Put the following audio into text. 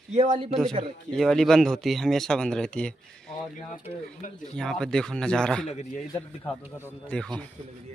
ये वाली बंद कर रखी है। ये वाली बंद होती है, हमेशा बंद रहती है। और यहाँ पे देखो नज़ारा लग रही है, इधर दिखा दो सर, देखो।